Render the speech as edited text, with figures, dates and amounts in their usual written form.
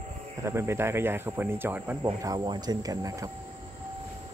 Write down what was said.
ถ้าเป็นไปได้ก็ย้ายขบวนนี้จอดบ้านโป่งถาวรเช่นกันนะครับ